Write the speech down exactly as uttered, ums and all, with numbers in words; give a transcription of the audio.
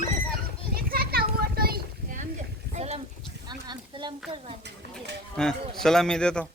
હા, સલામી દે તો.